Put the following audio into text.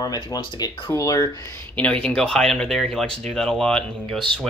If he wants to get cooler, you know, he can go hide under there. He likes to do that a lot, and he can go swim.